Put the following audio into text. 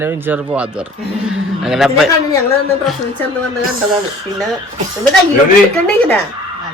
പോവാന്ന് പറഞ്ഞു. അങ്ങനെ അപ്പൊ ഞങ്ങള് അന്ന് പ്രസവിച്ചന്ന് വന്ന് കണ്ടതാണ്. പിന്നെ ഒന്ന് കയ്യിലോട്ട് എടുക്കണ്ടേ ഇങ്ങനെ.